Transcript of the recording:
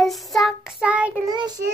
Socks are delicious.